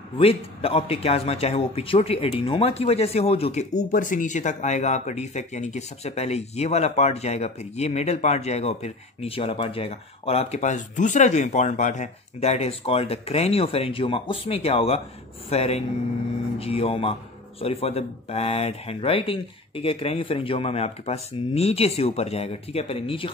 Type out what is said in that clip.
With the optic chiasma, चाहे वो pituitary adenoma की वजह से हो जो कि ऊपर से नीचे तक आएगा आपका डिफेक्ट, यानी कि सबसे पहले ये वाला पार्ट जाएगा, फिर ये मिडल पार्ट जाएगा और फिर नीचे वाला पार्ट जाएगा। और आपके पास दूसरा जो इंपॉर्टेंट पार्ट है that is called the craniopharyngioma, उसमें क्या होगा, pharyngioma, sorry for the bad handwriting, ठीक है, क्रेनियोफेरेंजियोमा में आपके पास नीचे से ऊपर जाएगा, ठीक है, पहले नीचे।